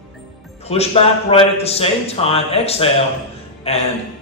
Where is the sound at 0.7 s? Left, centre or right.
Centre.